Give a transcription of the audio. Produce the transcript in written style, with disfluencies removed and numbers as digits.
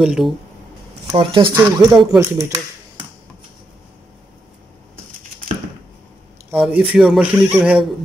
Will do. For testing without multimeter, or if your multimeter have